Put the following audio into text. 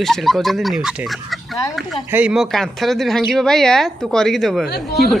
Style କହୁଛନ୍ତି, new style. ହେଇ, ମୋ କାନ୍ଥ ଯଦି ଭାଙ୍ଗିବ ଭାଇଆ, ତୁ କରିକି ଦେବୁ।